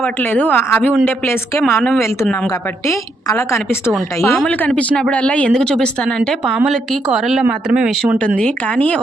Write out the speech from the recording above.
అవ్వట్లేదు, అవి ఉండే ప్లేస్కే మనం వెళ్తున్నాం కాబట్టి అలా కనిపిస్తూ ఉంటాయి. పాములు కనిపించినప్పుడల్లా ఎందుకు చూపిస్తానంటే పాములకి కూరల్లో మాత్రమే విషం ఉంటుంది, కానీ.